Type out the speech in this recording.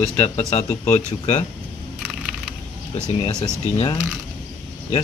Terus dapat satu baut juga. Terus ini SSD-nya. Ya,